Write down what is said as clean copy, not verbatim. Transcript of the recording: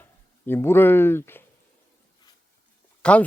이 물을